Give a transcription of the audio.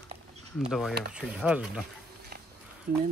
Давай я чуть газу дам. Не.